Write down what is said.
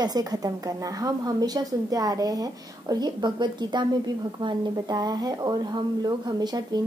कैसे ख़त्म करना है। हम हमेशा सुनते आ रहे हैं और ये भगवत गीता में भी भगवान ने बताया है और हम लोग हमेशा ट्विन।